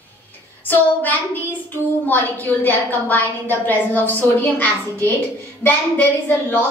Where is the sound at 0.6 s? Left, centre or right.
Left.